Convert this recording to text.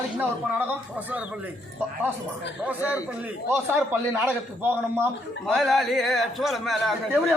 என்ன ஒரு நாடகம்? கோசார்பள்ளி. கோசார் பள்ளி. கோசார் பள்ளி நாடகத்துக்கு போகணுமா? முதலாளி சோழ மேல. எப்படி?